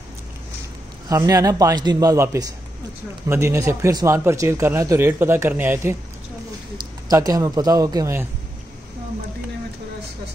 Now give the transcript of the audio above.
हमने आना 5 दिन बाद वापस। अच्छा। मदीने से, फिर सामान परचेज करना है, तो रेट पता करने आए थे। चलो ठीक। ताकि हमें पता हो कि हमें हाँ, मदीने में थोड़ा।